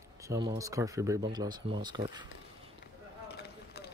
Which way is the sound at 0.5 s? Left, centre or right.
Centre.